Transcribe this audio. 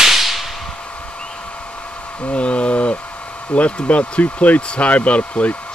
Left about 2 plates, high about a plate.